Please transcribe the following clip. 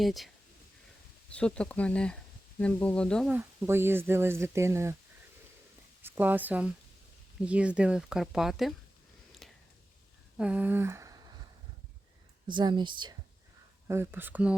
5 суток мене не було вдома, бо їздили з дитиною, з класом, їздили в Карпати. Замість випускного.